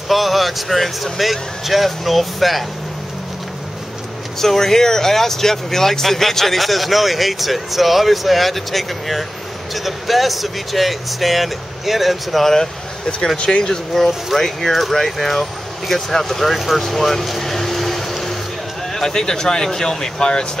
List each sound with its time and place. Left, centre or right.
0.1 s speech: centre
4.4 s speech: centre
13.4 s speech: left
14.0 s speech: centre
16.5 s vehicle: centre
19.0 s speech: left